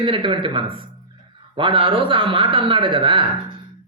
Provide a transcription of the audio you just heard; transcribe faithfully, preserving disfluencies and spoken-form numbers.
చెందినటువంటి మనసు. వాడు ఆ రోజు ఆ మాట అన్నాడు కదా.